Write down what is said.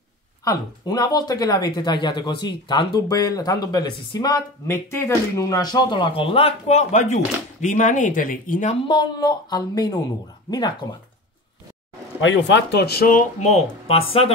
Allora, una volta che l'avete tagliate così, tanto belle, tanto belle sistemate, mettetele in una ciotola con l'acqua, voglio, rimanetele in ammollo almeno un'ora, mi raccomando. Ma io ho fatto ciò, mo, passata.